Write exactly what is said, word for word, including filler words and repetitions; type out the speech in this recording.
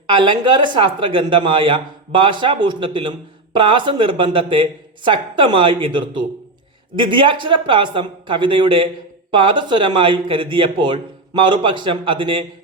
അലങ്കാരശാസ്ത്ര ഗ്രന്ഥമായ ഭാഷാഭൂഷണത്തിലും പ്രാസനിർബന്ധത്തെ ശക്തമായി എതിർത്തു. ദ്വിതീയാക്ഷരപ്രാസം കവിതയുടെ പാദസരമായി കരുതിയപ്പോൾ മറുപക്ഷം അതിനെ